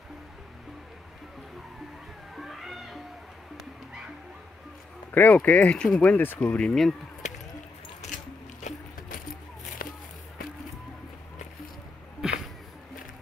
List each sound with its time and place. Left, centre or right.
2.3 s cat: centre
5.1 s speech: left
6.7 s speech: centre
12.2 s a sound: centre